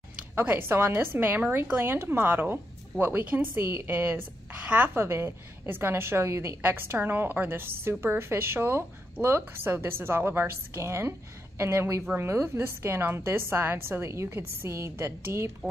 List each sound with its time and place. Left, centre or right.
0.4 s a woman's voice: right